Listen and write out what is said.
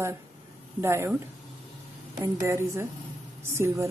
Diode and there is a silver.